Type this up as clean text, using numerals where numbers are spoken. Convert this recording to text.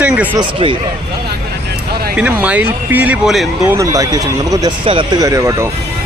Christmas tree, പിന്നെ മയിൽപ്പീലി പോലെ എന്തോന്ന് ഉണ്ടാക്കി വെച്ചിട്ടുണ്ട്. നമുക്ക് ജസ്റ്റ് അകത്ത് കയറിയോ കേട്ടോ.